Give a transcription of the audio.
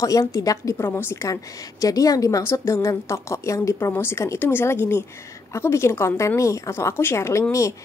Yang tidak dipromosikan. Jadi yang dimaksud dengan toko yang dipromosikan itu misalnya gini, aku bikin konten nih atau aku share link nih.